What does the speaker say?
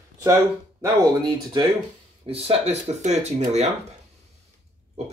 So now all I need to do is set this to 30 milliamp up.